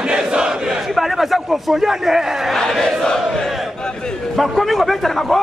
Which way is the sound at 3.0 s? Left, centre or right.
Centre.